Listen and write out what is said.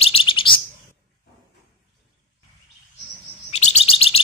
(no speech)